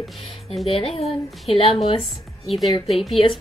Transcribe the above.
And then, ayun, hilamos, either play PS.